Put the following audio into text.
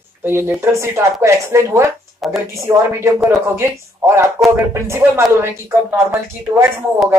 तो ये lateral shift आपको एक्सप्लेन हुआ। अगर किसी और मीडियम को रखोगे और आपको अगर प्रिंसिपल मालूम है कि कब नॉर्मल की टुवर्ड्स मूव होगा।